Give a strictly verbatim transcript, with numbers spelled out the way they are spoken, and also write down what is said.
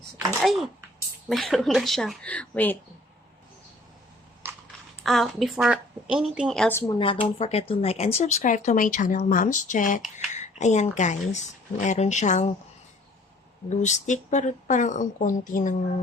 Ay! Meron na siya. Wait. Uh, before anything else muna, don't forget to like and subscribe to my channel, Mom's Jet. Ayan guys, meron siyang glue stick, pero parang ang konti ng